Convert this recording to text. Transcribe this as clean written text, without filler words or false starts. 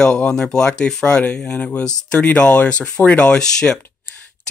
On their Black Day Friday, and it was $30 or $40 shipped.